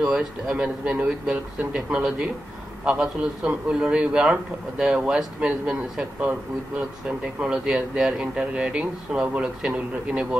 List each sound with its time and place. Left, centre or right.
0.0 s a man's voice: centre